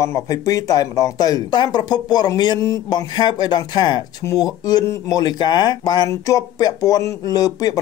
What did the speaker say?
2022តែម្ដងទៅ។ តាមប្រភពព័ត៌មានបង្ហើបឲ្យដឹងថា ឈ្មោះអឿនម៉ូលីកាបានជាប់ពាក់ព័ន្ធលើពាក្យ